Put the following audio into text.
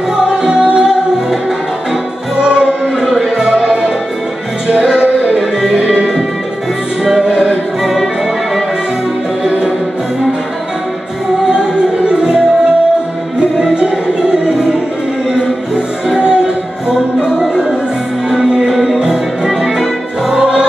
Tanrı'ya gücenip küsmek olmaz ki. Tanrı'ya gücenip küsmek olmaz ki.